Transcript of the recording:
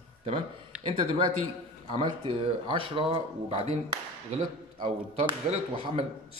تمام؟ انت دلوقتي عملت 10 وبعدين غلطت أو الطالب غلط وعمل.